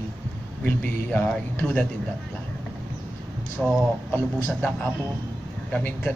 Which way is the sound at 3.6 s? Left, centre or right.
Centre.